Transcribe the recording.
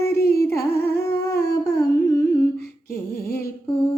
പരിതാപം കേൾപ്പൂ.